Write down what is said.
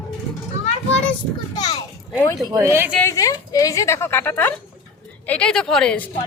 আমার ফরেস্ট কোথায়? এই যে, এই যে, এই যে দেখো কাটা তার, এইটাই তো ফরেস্ট।